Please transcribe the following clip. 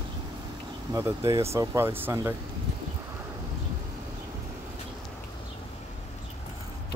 Another day or so, probably Sunday.